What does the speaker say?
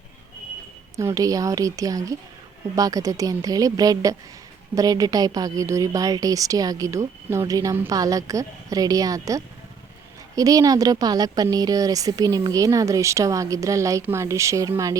ನೋಡಿರಿ ಯಾವ ರೀತಿಯಾಗಿ ಉಬ್ಬಾಕತೈತಿ ಅಂಥೇಳಿ. ಬ್ರೆಡ್ ಟೈಪ್ ಆಗಿದ್ದು ರೀ, ಭಾಳ ಟೇಸ್ಟಿ ಆಗಿದ್ದು. ನೋಡಿರಿ, ನಮ್ಮ ಪಾಲಕ್ ರೆಡಿ ಆತು. ಇದೇನಾದರೂ ಪಾಲಕ್ ಪನ್ನೀರ್ ರೆಸಿಪಿ ನಿಮ್ಗೇನಾದರೂ ಇಷ್ಟವಾಗಿದ್ರೆ ಲೈಕ್ ಮಾಡಿ, ಶೇರ್ ಮಾಡಿ.